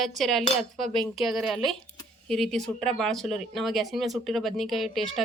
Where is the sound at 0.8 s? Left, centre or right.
Centre.